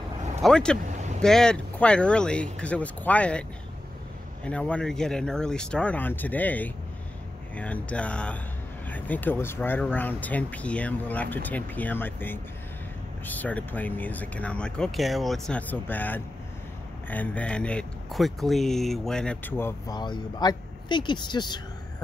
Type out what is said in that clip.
I went to bed quite early because it was quiet and I wanted to get an early start on today. And I think it was right around 10 p.m., a little after 10 p.m. I think. I started playing music and I'm like, okay, well, it's not so bad. And then it quickly went up to a volume. I think it's just